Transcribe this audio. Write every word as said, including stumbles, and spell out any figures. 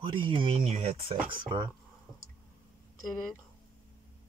What do you mean you had sex, bro? Did it?